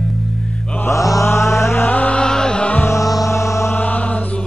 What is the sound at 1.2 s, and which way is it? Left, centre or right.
Mantra, left.